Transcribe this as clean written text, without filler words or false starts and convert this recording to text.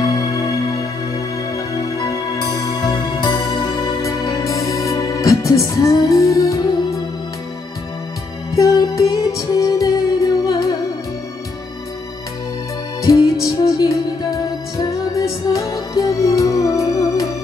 커튼 사이로 별빛이 내려와 뒤척이다 잠에서 깨면.